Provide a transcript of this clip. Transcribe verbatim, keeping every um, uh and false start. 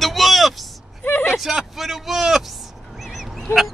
The wolves! Watch out for the wolves!